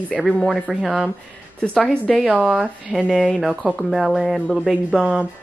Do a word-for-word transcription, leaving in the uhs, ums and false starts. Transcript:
Every morning for him to start his day off, and then, you know, Cocomelon, little baby bum.